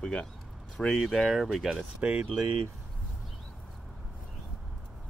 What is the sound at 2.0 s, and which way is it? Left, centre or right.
Speech, right.